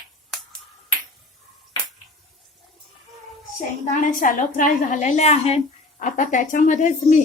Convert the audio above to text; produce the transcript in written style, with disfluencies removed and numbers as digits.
शेंगदाणे shallow fry झालेले आहेत. आता त्याच्यामध्येच मी